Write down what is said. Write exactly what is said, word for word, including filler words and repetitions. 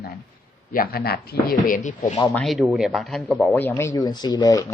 นั้น อย่างขนาดที่เหรียญที่ผมเอามาให้ดูเนี่ยบางท่านก็บอกว่ายังไม่ ยู เอ็น ซี เลย